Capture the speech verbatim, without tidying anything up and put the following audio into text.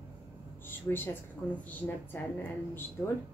الشويشات كيكونوا في الجناب تاع المجدول.